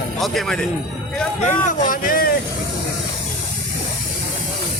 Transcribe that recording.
Oke, mai de.